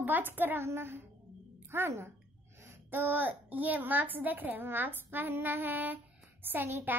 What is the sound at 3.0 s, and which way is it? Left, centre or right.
A child's voice, right.